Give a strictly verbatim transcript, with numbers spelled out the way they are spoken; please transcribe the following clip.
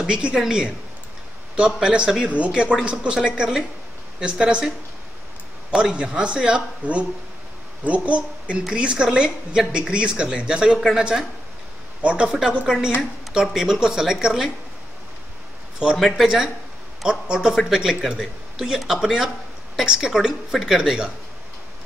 सभी की करनी है तो आप पहले सभी रो के अकॉर्डिंग सबको सेलेक्ट कर लें इस तरह से, और यहां से आप रो रो को इंक्रीज कर लें या डिक्रीज कर लें, जैसा भी आप करना चाहें। ऑटो फिट आपको करनी है तो आप टेबल को सेलेक्ट कर लें, फॉर्मेट पे जाएं और ऑटो फिट पे क्लिक कर दें, तो ये अपने आप टेक्स्ट के अकॉर्डिंग फिट कर देगा।